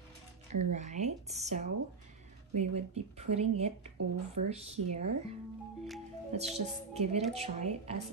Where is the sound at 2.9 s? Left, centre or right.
Centre.